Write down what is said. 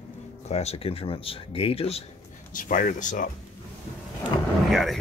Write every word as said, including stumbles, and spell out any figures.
Classic Instruments gauges. Let's fire this up. You gotta